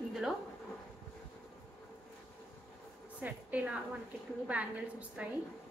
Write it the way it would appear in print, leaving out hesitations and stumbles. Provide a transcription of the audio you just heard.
ఇందులో సెట్ ఇలా మనకి 2 బ్యాంగిల్స్ వస్తాయి.